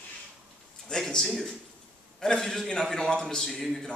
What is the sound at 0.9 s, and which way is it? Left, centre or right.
A man's voice, centre.